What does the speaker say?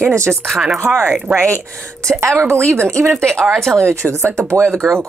It's just kind of hard, right? To ever believe them, even if they are telling the truth. It's like the boy or the girl who